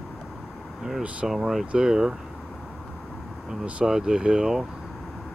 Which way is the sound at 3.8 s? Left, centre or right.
Centre.